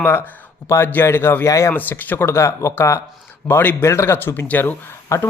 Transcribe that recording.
ఉపాధ్యాయుడిగా, వ్యాయామ శిక్షకుడుగా, ఒక బాడీ బిల్డర్గా చూపించారు. అటు.